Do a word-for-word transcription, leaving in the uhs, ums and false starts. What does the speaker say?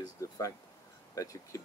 Is the fact that you keep.